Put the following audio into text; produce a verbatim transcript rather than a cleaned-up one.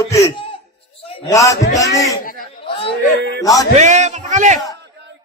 होती. या ठिकाणी या ठिकाणी.